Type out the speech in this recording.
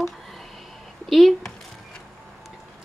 И